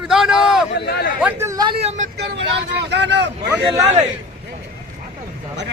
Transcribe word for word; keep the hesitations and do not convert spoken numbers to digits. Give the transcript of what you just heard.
విధానం వర్ధిల్లాలి. అంబేద్కర్ ఆలోచన విధానం.